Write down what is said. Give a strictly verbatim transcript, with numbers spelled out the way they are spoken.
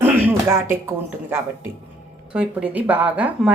ఘాటు ఎక్కువ ఉంటుంది కాబట్టి. సో ఇప్పుడు ఇది బాగా.